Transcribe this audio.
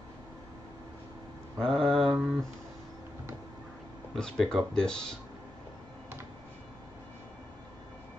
Let's pick up this.